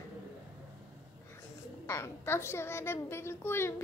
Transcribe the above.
And तब से मैंने बिल्कुल।